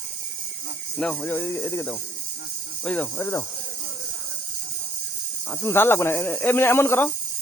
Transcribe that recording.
নাও, এদিকে দাও, ওই দাও, ওই দাও। আর তুমি জাল লাগবে না, এমনি এমন করো।